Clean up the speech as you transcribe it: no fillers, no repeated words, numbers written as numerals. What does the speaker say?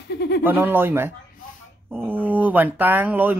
អូនលយម៉េះអូវ៉ែនតាងលយ។